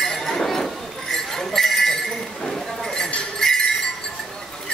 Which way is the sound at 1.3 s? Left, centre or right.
Centre.